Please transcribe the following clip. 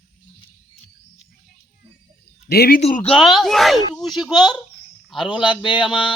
দেবী দুর্গা, এইটুকু শিখর আরো লাগবে আমার।